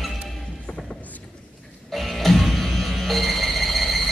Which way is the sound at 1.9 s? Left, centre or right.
Centre.